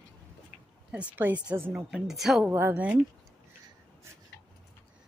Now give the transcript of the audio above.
This place doesn't open until 11.